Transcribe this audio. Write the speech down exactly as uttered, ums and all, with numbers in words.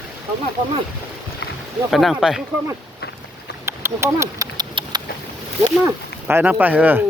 เข้ามาเข้ามา ไปนั่งไป เข้ามา เข้ามา ลงมา ไปนั่งไปเออ